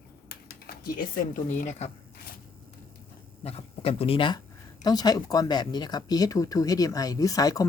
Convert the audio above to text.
GSM ตัวนี้นะครับ โปรแกรมตัวนี้นะ ต้องใช้อุปกรณ์แบบนี้นะครับ PH2 to HDMI หรือสายคอม